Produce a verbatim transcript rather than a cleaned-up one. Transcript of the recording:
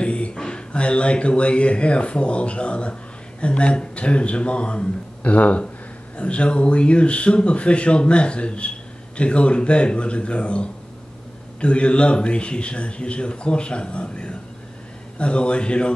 I like the way your hair falls on her, and that turns them on. Uh-huh. So we use superficial methods to go to bed with a girl. Do you love me? She says. You say, of course I love you. Otherwise you don't.